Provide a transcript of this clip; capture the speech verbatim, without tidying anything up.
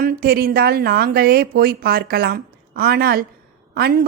தெரிந்தால் நாங்களே போய் பார்க்கலாம். ஆனால் அன்பு.